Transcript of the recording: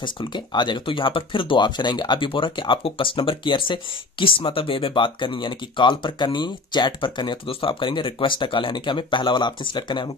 खुल के आ जाएगा। तो यहाँ पर फिर दो ऑप्शन आएंगे। अब ये बोल रहा है कि आपको कस्टमर केयर से किस मतलब वे में बात करनी है, यानी कि कॉल पर करनी है, चैट पर करनी है। तो दोस्तों आप करेंगे रिक्वेस्ट कॉल, यानी कि हमें पहला वाला ऑप्शन सिलेक्ट करना है।